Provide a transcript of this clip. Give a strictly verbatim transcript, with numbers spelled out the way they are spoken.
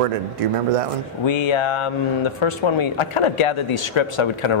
Do you remember that one? We, um, the first one, we, I kind of gathered these scripts. I would kind of